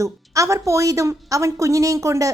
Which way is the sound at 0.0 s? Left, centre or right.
Right.